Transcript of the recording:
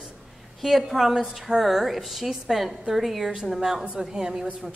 He had promised her if she spent 30 years in the mountains with him, he was from